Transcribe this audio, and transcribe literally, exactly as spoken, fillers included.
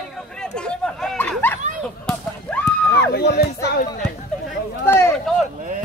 អារួលលេងសើចទេ។